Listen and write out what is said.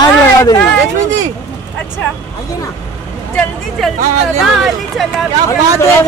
आग लगा देंगे। जैस्मिन जी। अच्छा। आइए ना। जल्दी जल्दी। हाँ, ले लो, ले लो। चला। क्या बात है।